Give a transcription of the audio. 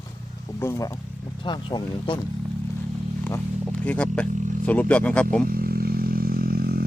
ผมเบิ่งว่าเอ้ามันทางช่องอย่างต้น อ่ะโอเคครับไปสรุปยอดกันครับผม